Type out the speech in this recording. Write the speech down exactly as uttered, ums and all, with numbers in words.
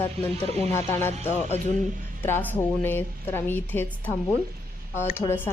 नंतर उन्हातान्हात अजून त्रास होऊ नये, तर आम्ही इथेच थांबून थोडासा.